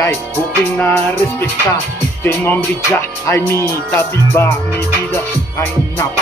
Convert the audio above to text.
Hopi na respetá, te nombre ya, ai mi ta biba mi vida, ai na.